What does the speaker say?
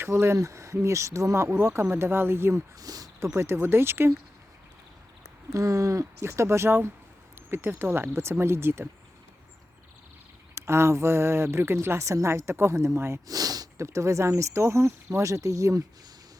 Хвилин між двома уроками давали їм попити водички. І хто бажав піти в туалет, бо це малі діти. А в Brückenklasse навіть такого немає. Тобто ви замість того можете їм.